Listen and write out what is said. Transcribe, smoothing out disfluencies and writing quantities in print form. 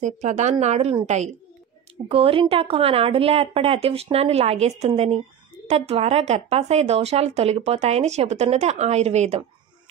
ప్రధాన నాడులు ఉంటాయి. గోరింటాకు ఆ నాడుల్లో ఏర్పడే అతి ఉష్ణాన్ని లాగేస్తుందని, తద్వారా గర్భాశయ దోషాలు తొలగిపోతాయని చెబుతున్నది ఆయుర్వేదం.